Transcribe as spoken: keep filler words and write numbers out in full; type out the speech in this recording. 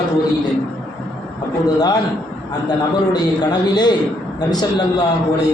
ஓதுகிறேன். அப்போதுதான் அந்த நபருடைய கனவிலே நபி ஸல்லல்லாஹு அலைஹி.